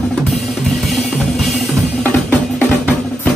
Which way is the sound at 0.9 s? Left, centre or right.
Centre.